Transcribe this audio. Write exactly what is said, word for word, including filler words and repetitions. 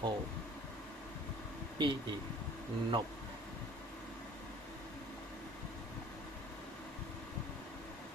O P D. Nope.